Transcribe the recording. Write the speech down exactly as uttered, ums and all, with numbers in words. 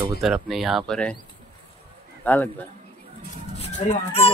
कबूतर अपने यहाँ पर है। क्या लगता है? अरे वहाँ।